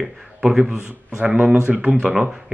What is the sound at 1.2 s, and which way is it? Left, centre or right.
Speech, right.